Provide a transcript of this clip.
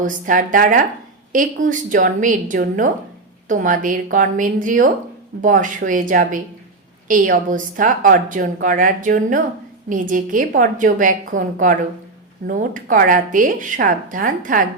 অবস্থার দ্বারা 21 জন্মের জন্য তোমাদের কর্মেন্দ্রিয় বশ হয়ে যাবে। এই অবস্থা অর্জন করার জন্য নিজেকে পর্যবেক্ষণ করো, নোট করাতে সাবধান থাকবে।